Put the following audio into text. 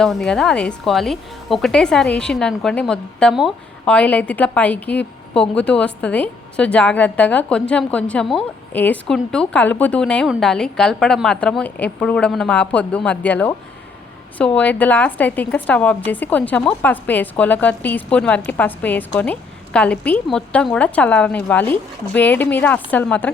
ఉంది కదా, అది వేసుకోవాలి. ఒకటేసారి వేసిండు అనుకోండి మొత్తము ఆయిల్ అయితే ఇట్లా పైకి పొంగుతూ వస్తుంది. సో జాగ్రత్తగా కొంచెం కొంచెము వేసుకుంటూ కలుపుతూనే ఉండాలి. కలపడం మాత్రము ఎప్పుడు కూడా మనం ఆపొద్దు మధ్యలో. So at the last అయితే ఇంకా స్టవ్ ఆఫ్ చేసి కొంచెము పసుపు వేసుకోవాలి. ఒక టీ స్పూన్ వరకు పసుపు వేసుకొని కలిపి మొత్తం కూడా చల్లారనివ్వాలి. వేడి మీద అస్సలు మాత్రం.